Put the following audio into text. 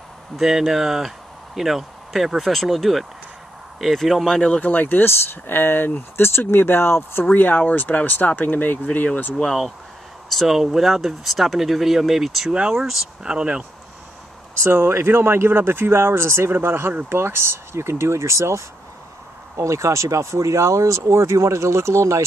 then, you know, pay a professional to do it. If you don't mind it looking like this, and this took me about 3 hours, but I was stopping to make video as well. So without the stopping to do video, maybe 2 hours? I don't know. So if you don't mind giving up a few hours and saving about 100 bucks, you can do it yourself. Only cost you about $40, or if you wanted to look a little nicer,